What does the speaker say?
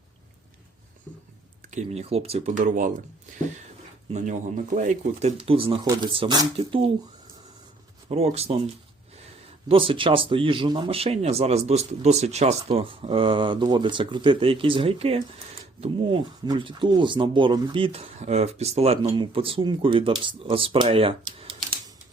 Такий мені хлопці подарували на нього наклейку. Тут знаходиться мультитул Roksan. Досить часто їжджу на машині, зараз досить часто доводиться крутити якісь гайки, тому мультитул з набором біт в пістолетному підсумку від Оспрея.